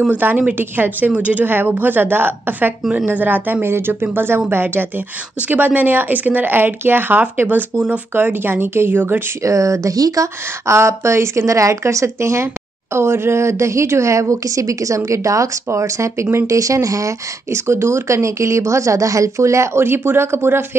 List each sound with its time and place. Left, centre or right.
0.1 s a woman's voice: right
7.7 s speech: centre
8.1 s a woman's voice: right
9.4 s speech: right
16.5 s speech: right